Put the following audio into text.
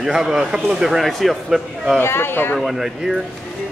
You have a couple of different, I see a flip cover one right here.